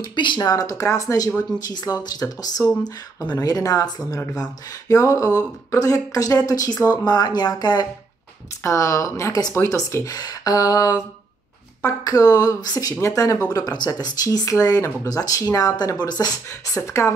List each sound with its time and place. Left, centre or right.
0.0 s speech: left
0.4 s speech: left
8.6 s a woman's voice: left
10.1 s speech: left
13.5 s speech: left
16.8 s a woman's voice: left